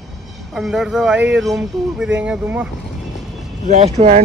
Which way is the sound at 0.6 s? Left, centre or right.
Centre.